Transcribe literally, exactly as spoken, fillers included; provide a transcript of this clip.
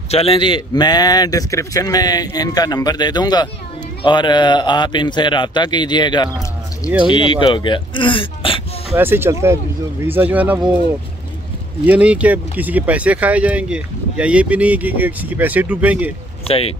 चलें जी, मैं डिस्क्रिप्शन में इनका नंबर दे दूंगा और आप इनसे राब्ता कीजिएगा। ये ठीक हो गया। वैसे ही चलता है जो वीज़ा जो है ना, वो ये नहीं कि किसी के पैसे खाए जाएंगे या ये भी नहीं कि किसी के पैसे डूबेंगे। सही।